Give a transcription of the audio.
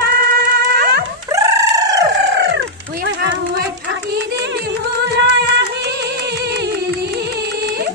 ঐ শাহুৱাইক ফাঁকি দি বিহুলৈ আহিলি।